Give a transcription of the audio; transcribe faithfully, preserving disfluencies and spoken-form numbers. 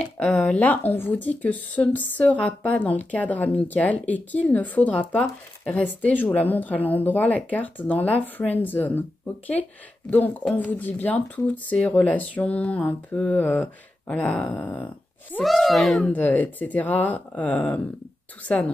Euh, là, on vous dit que ce ne sera pas dans le cadre amical et qu'il ne faudra pas rester, je vous la montre à l'endroit, la carte, dans la friend zone. Ok? Donc, on vous dit bien toutes ces relations un peu, euh, voilà, sex friend, et cetera. Euh, tout ça, non.